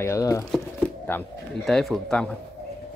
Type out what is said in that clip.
Ở trạm y tế phường Tam.